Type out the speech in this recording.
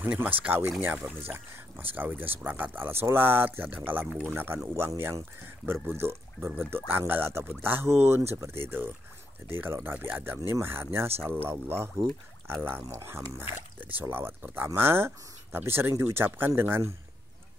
Ini mas kawinnya pemirsa. Mas kawinnya seperangkat alat sholat, kadang-kala menggunakan uang yang berbentuk tanggal ataupun tahun seperti itu. Jadi kalau Nabi Adam ini maharnya sallallahu ala Muhammad. Jadi sholawat pertama, tapi sering diucapkan dengan